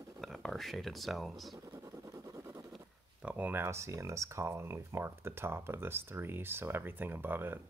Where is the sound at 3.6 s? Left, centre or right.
Right.